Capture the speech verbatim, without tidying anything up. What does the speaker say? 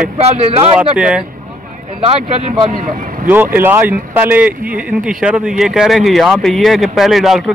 वो आते हैं। इलाज। जो इलाज पहले, इनकी शर्त ये कह रहे हैं कि यहाँ पे ये है कि पहले डॉक्टर।